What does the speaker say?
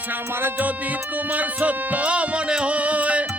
আমার যদি তোমার সত্য মনে হয়।